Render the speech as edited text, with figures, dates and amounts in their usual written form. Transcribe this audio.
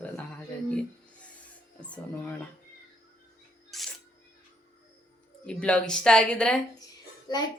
ಹಾಗಾಗಿ ಸೊ ನೋಡೋಣ. ಈ ಬ್ಲಾಗ್ ಇಷ್ಟ ಆಗಿದ್ರೆ ಲೈಕ್.